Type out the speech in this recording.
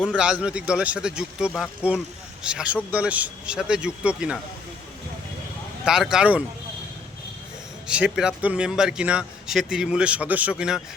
কোন রাজনৈতিক দলের সাথে যুক্ত বা কোন শাসক দলের সাথে যুক্ত কিনা, তার কারণ সে প্রাক্তন মেম্বার কিনা, সে তৃণমূলের সদস্য কিনা।